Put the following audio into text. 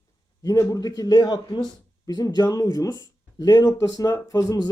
Yine buradaki L hattımız bizim canlı ucumuz. L noktasına fazımızı